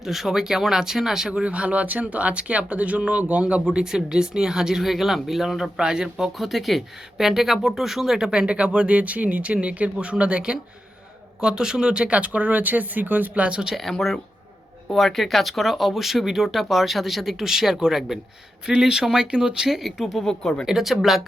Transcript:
তো সবাই কেমন আছেন? আশা করি ভালো আছেন। তো আজকে আপনাদের জন্য গঙ্গা বুটিক্সের ড্রেস নিয়ে হাজির হয়ে গেলাম বিলাল এন্টারপ্রাইজের পক্ষ থেকে। প্যান্টের কাপড়টাও সুন্দর একটা প্যান্টের কাপড় দিয়েছি। নিচে নেকের পোর্শনটা দেখেন কত সুন্দর হচ্ছে কাজ করা রয়েছে, সিকোয়েন্স প্লাস হচ্ছে এমব্রয়ডারি ওয়ার্কের কাজ করা। অবশ্যই ভিডিওটা পাওয়ার সাথে সাথে একটু শেয়ার করে রাখবেন, ফ্রিলি সময় কিন্তু হচ্ছে একটু উপভোগ করবেন। এটা হচ্ছে ব্ল্যাক।